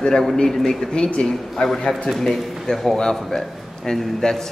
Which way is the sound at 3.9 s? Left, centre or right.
Centre.